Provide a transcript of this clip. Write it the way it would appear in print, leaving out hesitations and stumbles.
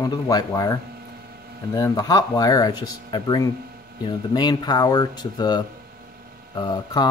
To the white wire, and then the hot wire, I bring, you know, the main power to the